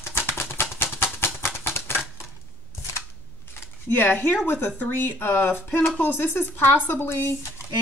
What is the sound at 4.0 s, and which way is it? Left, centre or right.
Speech, left.